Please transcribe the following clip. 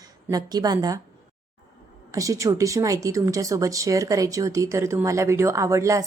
नक्की बांधा. अशी छोटीशी माहिती तुमच्यासोबत शेअर करायची होती. तर तुम्हाला व्हिडिओ आवडला.